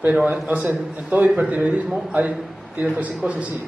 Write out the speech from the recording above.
Pero, o sea, en todo hipertiroidismo hay tirotoxicosis, sí.